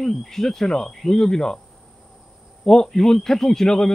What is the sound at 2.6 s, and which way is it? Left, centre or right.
Speech, centre.